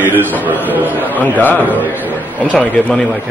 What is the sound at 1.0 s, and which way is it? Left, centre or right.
A man's voice, left.